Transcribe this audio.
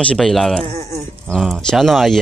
东西拨伊拉个。嗯，谢谢侬阿姨。